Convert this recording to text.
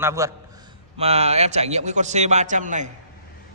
Là vượt. Mà em trải nghiệm cái con C300 này.